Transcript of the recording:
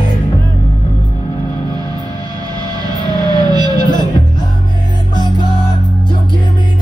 I'm in my car, don't give me.